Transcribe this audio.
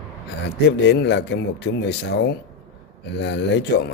Tiếp đến là cái mục thứ 16 là lấy trộm.